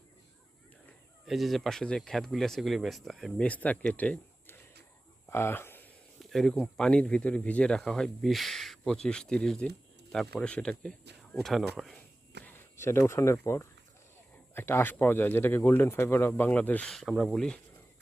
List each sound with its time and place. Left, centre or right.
1.3 s speech: centre
3.3 s speech: centre
5.3 s a sound: left
6.1 s a sound: centre
6.7 s speech: centre
12.5 s speech: left
16.9 s speech: centre